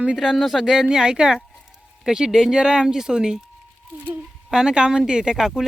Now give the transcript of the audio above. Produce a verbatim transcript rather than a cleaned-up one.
मित्रांनो, सगळ्यांनी ऐका, कशी डेंजर आहे आमची सोनी. पाहा ना, का म्हणते त्या काकूला.